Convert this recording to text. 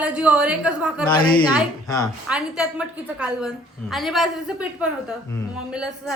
जीवावर एकच भाकर नाही करायची, ऐक. हा. आणि त्यात मटकीचं कालवण आणि बाजरीचं पीठ पण होतं. मग मम्मीला असं.